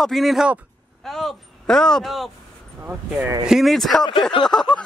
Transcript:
Help, you need help. Help. Help. Help. Okay. He needs help, Caleb.